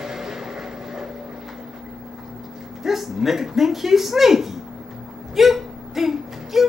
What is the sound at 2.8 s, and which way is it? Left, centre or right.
Speech, centre.